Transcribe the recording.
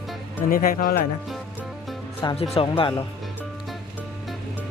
อันนี้แพ็คเท่าไหร่นะ 32 บาทเหรอ?